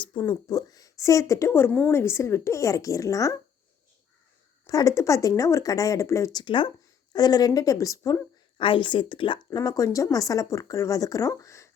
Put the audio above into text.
Spoon உப்பு சேர்த்துட்டு ஒரு 3 விசில் விட்டு இறக்கிடலாம். இப்போ அடுத்து பார்த்திங்கன்னா ஒரு கடாய் அடுப்பில் வச்சுக்கலாம். அதில் 2 table spoon oil சேர்த்துக்கலாம். நம்ம கொஞ்சம் மசாலா பொருட்கள் வதக்குறோம்.